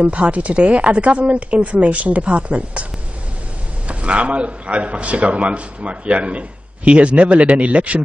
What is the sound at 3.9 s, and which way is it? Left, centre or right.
Speech, right.